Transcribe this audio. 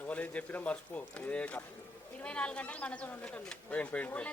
ఎవరు ఏం చెప్పినా మర్చిపో. 24 గంటలు మనతో ఉండేటోళ్ళు. పోయింది పోయింది.